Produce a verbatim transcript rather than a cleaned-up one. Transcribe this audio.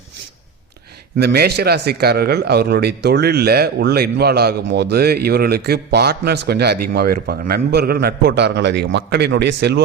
இந்த மேஷராசிக்காரர்கள் அவர்களுடைய தொழிலில் உள்ள இன்வால்வ் ஆகும்போது இவர்களுக்கு பார்ட்னர்ஸ் கொஞ்சம் அதிகமாகவே இருப்பாங்க. நண்பர்கள், நட்பு வட்டாரங்கள் அதிகம். மக்களினுடைய செல்வ.